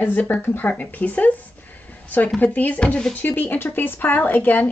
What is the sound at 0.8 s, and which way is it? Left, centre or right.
Speech, left.